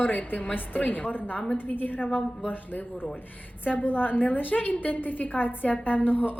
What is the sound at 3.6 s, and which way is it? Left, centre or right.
A woman's voice, left.